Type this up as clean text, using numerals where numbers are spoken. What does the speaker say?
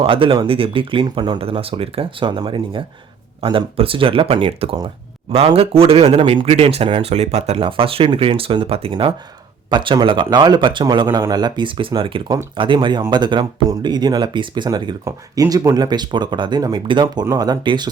அதில் வந்து இது எப்படி க்ளீன் பண்ணுன்றதை நான் சொல்லியிருக்கேன். ஸோ அந்த மாதிரி நீங்கள் அந்த ப்ரொசீஜரில் பண்ணி எடுத்துக்கோங்க. வாங்க, கூடவே வந்து நம்ம இன்க்ரீடியன்ட்ஸ் என்னென்னு சொல்லி பார்த்துடலாம். ஃபர்ஸ்ட் இன்க்ரீடியன்ட்ஸ் வந்து பார்த்தீங்கன்னா பச்சை மிளகா, 4 பச்சை மிளகா நாங்கள் நல்லா பீஸ் பீஸாக நறுக்கியிருக்கோம். அதே மாதிரி 50 கிராம் பூண்டு, இதையும் நல்லா பீஸ் பீஸாக நறுக்கியிருக்கோம். இஞ்சி பூண்டுலாம் பேஸ்ட் போடக்கூடாது, நம்ம இப்படி தான் போடணும், அதான் டேஸ்ட்.